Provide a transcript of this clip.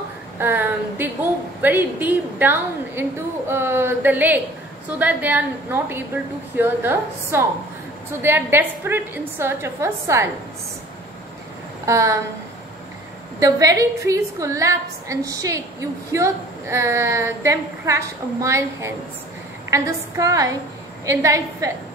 They go very deep down into the lake so that they are not able to hear the song. So they are desperate in search of a silence. The very trees collapse and shake. You hear them crash a mile hence. And the sky in thy